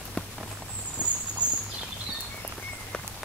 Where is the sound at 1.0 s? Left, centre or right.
Left.